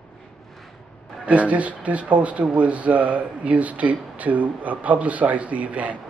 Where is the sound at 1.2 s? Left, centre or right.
Right.